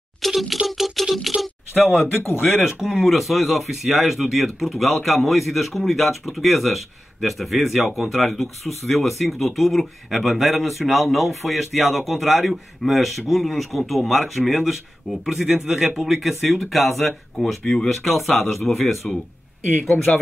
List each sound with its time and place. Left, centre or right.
0.2 s a sound: centre
2.0 s speech: left
2.6 s speech: centre
19.1 s speech: centre